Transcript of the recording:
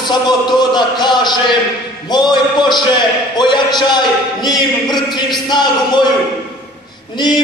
Samo to da kažem, moj Bože, ojačaj njim mrtvim snagu moju. Njim.